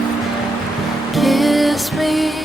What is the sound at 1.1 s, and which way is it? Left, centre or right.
Music, centre.